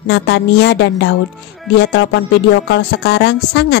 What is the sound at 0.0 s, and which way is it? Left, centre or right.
Speech, left.